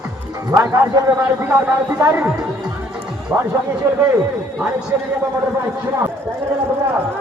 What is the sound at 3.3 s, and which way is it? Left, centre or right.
Speech, right.